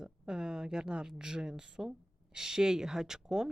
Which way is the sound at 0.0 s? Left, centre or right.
Centre.